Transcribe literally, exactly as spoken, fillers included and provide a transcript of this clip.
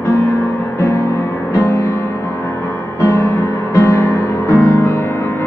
(no speech)